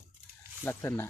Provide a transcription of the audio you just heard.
ลักษณะ